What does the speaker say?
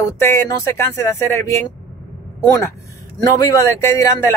Usted no se canse de hacer el bien. Una, no viva del qué dirán de la